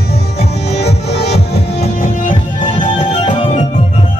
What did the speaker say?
(no speech)